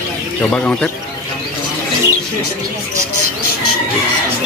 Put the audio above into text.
Coba Kang Utep.